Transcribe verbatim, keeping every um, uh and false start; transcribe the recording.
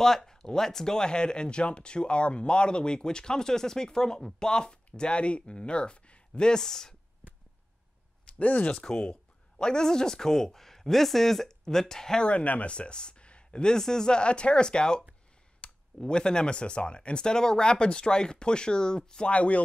But let's go ahead and jump to our mod of the week, which comes to us this week from Buff Daddy Nerf. This, this is just cool. Like, this is just cool. This is the Terra Nemesis. This is a, a Terra Scout with a Nemesis on it. Instead of a rapid strike pusher flywheel